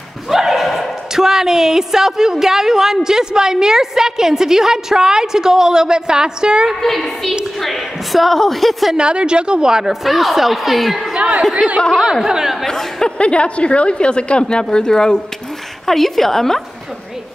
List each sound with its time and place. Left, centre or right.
0.3 s a sound: centre
1.1 s a woman's voice: centre
6.8 s a woman's voice: centre
8.9 s a woman's voice: right
10.0 s a woman's voice: centre
11.5 s speech: right
12.0 s a woman's voice: centre
12.6 s a woman's voice: centre
13.2 s a woman's voice: left
15.9 s a woman's voice: centre